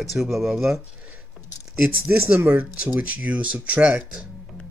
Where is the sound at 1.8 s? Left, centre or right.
Right.